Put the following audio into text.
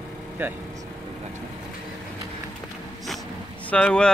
Okay. So.